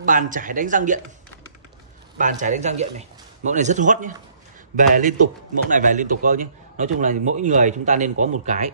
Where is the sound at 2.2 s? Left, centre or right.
Right.